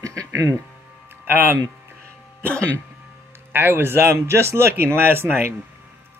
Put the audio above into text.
I was just looking last night.